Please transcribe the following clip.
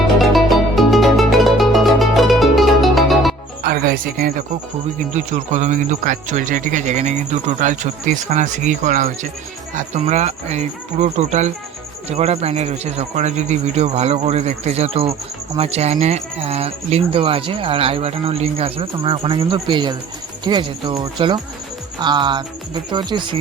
আর guys, এখানে দেখো খুবই কিন্তু জোর কদমে কিন্তু কাজ চলছে, ঠিক আছে। এখানে কিন্তু টোটাল 36খানা সিঁড়ি করা হয়েছে। আর তোমরা এই পুরো টোটাল যে কটা প্যান্ডেল রয়েছে সব কটা যদি ভিডিও ভালো করে দেখতে চাও তো আমার চ্যানেলে লিঙ্ক দেওয়া আছে, আর আই বাটনেও লিঙ্ক আসবে, তোমরা ওখানে কিন্তু পেয়ে যাবে, ঠিক আছে। তো চলো, আর দেখতে পাচ্ছি।